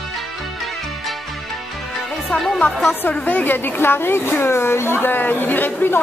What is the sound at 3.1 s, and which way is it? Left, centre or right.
A woman's voice, left.